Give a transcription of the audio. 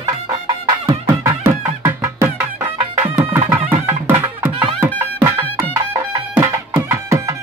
(no speech)